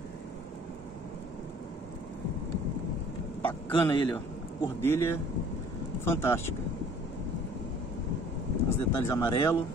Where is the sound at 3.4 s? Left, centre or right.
Centre.